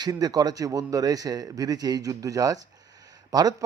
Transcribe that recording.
সিন্ধে করাচি বন্দরে এসে ভিড়েছে এই যুদ্ধজাহাজ। ভারত।